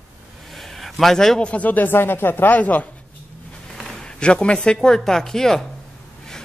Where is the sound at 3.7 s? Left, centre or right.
Centre.